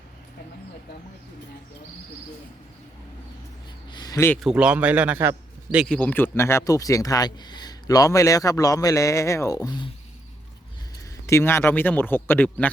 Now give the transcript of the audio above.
แต่มันเหมือนกับเมื่อจุดหน้าจอมันจะแจ้ง เลขถูกล้อมไว้แล้วนะครับ เลขที่ผมจุดนะครับ ธูปเสี่ยงทาย ล้อมไว้แล้วครับ ล้อมไว้แล้ว ทีมงานเรามีทั้งหมด6กระดึบนะ